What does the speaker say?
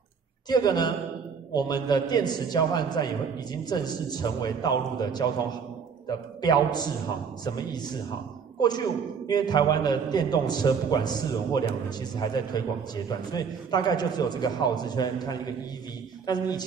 第二个呢，我们的电池交换站也会已经正式成为道路的交通的标志哈。什么意思哈？过去因为台湾的电动车不管四轮或两轮，其实还在推广阶段，所以大概就只有这个号志，现在看一个 EV，但是你以前。